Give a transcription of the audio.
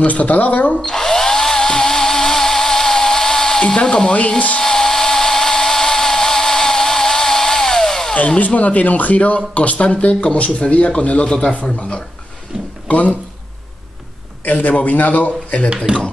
Nuestro taladro. Y tal como oís, el mismo no tiene un giro constante como sucedía con el otro transformador, con el de bobinado eléctrico.